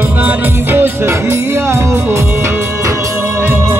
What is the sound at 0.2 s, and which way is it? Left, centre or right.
Music, right.